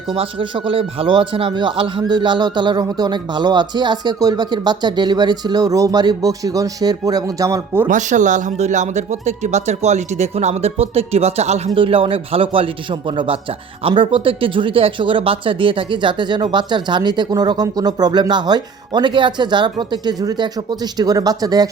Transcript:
আশা করি সকলে ভালো আছেন। আমিও আলহামদুলিল্লাহ আল্লাহ তাআলার রহমতে অনেক ভালো আছি। আজকে কোয়েল পাখির বাচ্চা ডেলিভারি ছিল রৌমারী, বকশীগঞ্জ, শেরপুর এবং জামালপুর। মাশাআল্লাহ আলহামদুলিল্লাহ আমাদের প্রত্যেকটি বাচ্চার কোয়ালিটি দেখুন। আমাদের প্রত্যেকটি বাচ্চা আলহামদুলিল্লাহ অনেক ভালো কোয়ালিটি সম্পন্ন বাচ্চা। আমরা প্রত্যেকটি ঝুড়িতে 100 করে বাচ্চা দিয়ে থাকি, যাতে যেন বাচ্চার জার্নিতে কোনো রকম কোনো প্রবলেম না হয়। অনেকে আছে যারা প্রত্যেকটি ঝুড়িতে 125টি করে বাচ্চা দেয়।